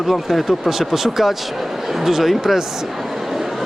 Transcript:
Elbląg na YouTube, proszę poszukać. Dużo imprez.